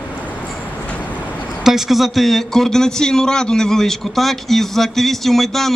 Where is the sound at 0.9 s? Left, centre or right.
Left.